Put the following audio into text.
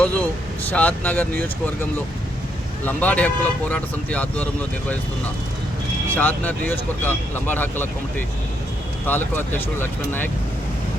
ఈరోజు షాద్ నగర్ నియోజకవర్గంలో లంబాడి హక్కుల పోరాట సమితి ఆధ్వర్యంలో నిర్వహిస్తున్న షాద్నగర్ నియోజకవర్గ లంబాడి హక్కుల కమిటీ తాలూకా అధ్యక్షుడు లక్ష్మణ్ నాయక్.